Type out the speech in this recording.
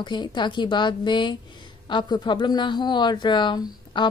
ताकि बाद में आपको प्रॉब्लम ना हो और आप।